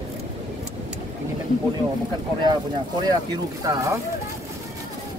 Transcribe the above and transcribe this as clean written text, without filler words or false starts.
Ini made in Borneo, bukan Korea punya. Korea tiru kita. Ha?